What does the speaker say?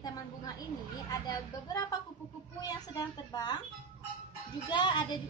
Taman bunga ini ada beberapa kupu-kupu yang sedang terbang. Juga ada di